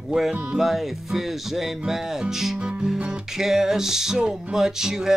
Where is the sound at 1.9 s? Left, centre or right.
Centre.